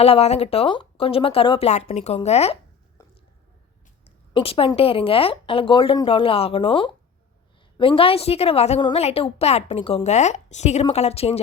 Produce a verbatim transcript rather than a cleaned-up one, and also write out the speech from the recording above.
நல்லா வதங்கட்டும். கொஞ்சமாக கருவேப்பிலை ஆட் பண்ணிக்கோங்க. மிக்ஸ் பண்ணிட்டே இருங்க. நல்லா கோல்டன் ப்ரௌனில் ஆகணும். வெங்காயம் சீக்கிரம் வதங்கணுன்னா லைட்டாக உப்பு ஆட் பண்ணிக்கோங்க. சீக்கிரமாக கலர் சேஞ்ச்.